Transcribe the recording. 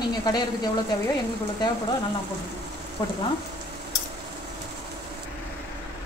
நீங்கள் கடையிறதுக்கு எவ்வளோ தேவையோ, எங்களுக்கு இவ்வளோ தேவைப்படும், அதனால் நான் போட்டுக்கலாம்.